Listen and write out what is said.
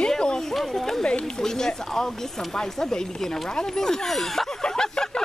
We need to all get some bites. That baby getting a ride of his life.